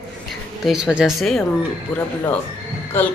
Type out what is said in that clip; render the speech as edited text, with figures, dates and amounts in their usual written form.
तो इस वजह से हम पूरा ब्लॉग कल।